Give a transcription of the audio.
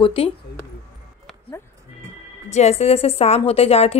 ओती। जैसे जैसे शाम होते जात ही।